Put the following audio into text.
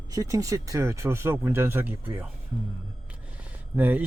히팅 시트 조수석 운전석이 있고요. 네, 이